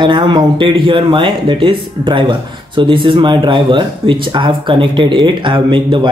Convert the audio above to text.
And I have mounted here my, that is driver. So this is my driver which I have connected it. I have made the